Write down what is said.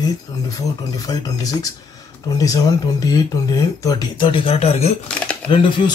24, 25, 26, 27, 28, 29, 30. 30 கரெக்டாக இருக்குது. ரெண்டு ஃபியூஸ்.